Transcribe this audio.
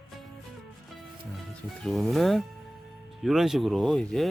2층 들어오면은 이런 식으로 이제.